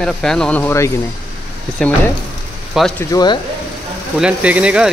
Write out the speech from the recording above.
मेरा fan on हो रहा है कि नहीं। इससे मुझे फर्स्ट जो है कूलेंट फेंकने का।